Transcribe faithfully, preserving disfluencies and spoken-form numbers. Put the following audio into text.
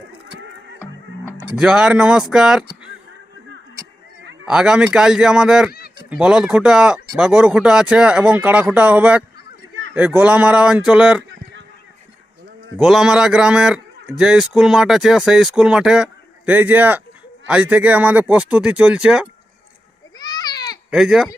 জোহার, নমস্কার। আগামীকাল যে আমাদের বলদ খুঁটা বা গরু খুঁটা আছে এবং কাড়া খুঁটা হবে, এই গোলামারা অঞ্চলের গোলামারা গ্রামের যে স্কুল মাঠ আছে, সেই স্কুল মাঠে। তো এই যে আজ থেকে আমাদের প্রস্তুতি চলছে, এই যে।